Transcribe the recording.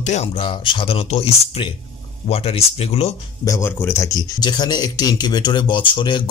আমরা সাধারণত ওয়াটার স্প্রেগুলো ব্যবহার করে থাকি, যেখানে একটি ইনকিউবেটরে বছরে